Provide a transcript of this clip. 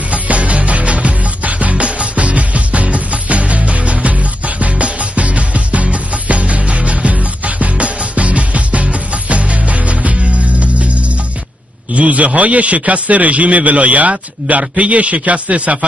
زوزه های شکست رژیم ولایت در پی شکست سفر.